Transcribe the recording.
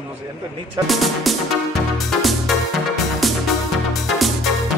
ఎంత నీచ.